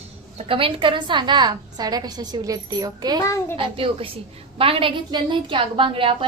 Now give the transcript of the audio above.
तर कमेंट करून सांगा साड्या कशा शिवल्यात ती. ओके. आणि पिऊ कशी बांगड्या घेतलेल्या नाहीत की अगं बांगड्या आपण.